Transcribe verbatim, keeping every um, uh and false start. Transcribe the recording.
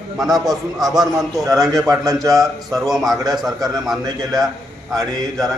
मनापासून आभार मानतो. जरांगे पाटलांच्या सर्व मागण्या सरकारने मान्य केल्या आणि जरांगे.